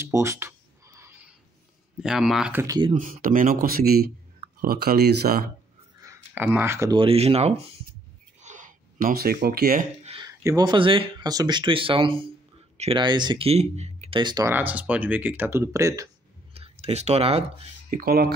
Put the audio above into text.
Exposto. É a marca aqui, também não consegui localizar a marca do original. Não sei qual que é. E vou fazer a substituição. Tirar esse aqui, que tá estourado. Vocês podem ver aqui que tá tudo preto. Tá estourado. E colocar.